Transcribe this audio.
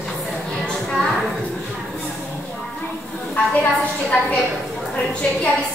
Srdiečka. A teraz ešte také hrnčeky, aby ste